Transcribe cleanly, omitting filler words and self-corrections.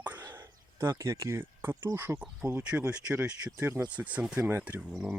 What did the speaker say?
Так як і катушок, получилось через 14 см воно.